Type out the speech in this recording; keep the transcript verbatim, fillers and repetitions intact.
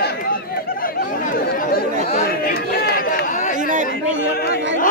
तीन आहे.